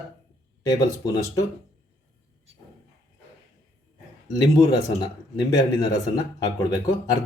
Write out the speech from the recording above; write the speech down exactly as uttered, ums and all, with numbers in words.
Table ಸ್ಪೂನಷ್ಟು ಲಿಂಬು ರಸನ, ನಿಂಬೆಹಣ್ಣಿನ ರಸನ ಹಾಕ್ಕೊಳ್ಬೇಕು. ಅರ್ಧ.